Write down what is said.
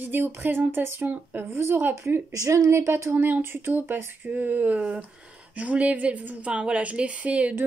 Vidéo présentation vous aura plu. Je ne l'ai pas tournée en tuto parce que je voulais, enfin voilà, je l'ai fait de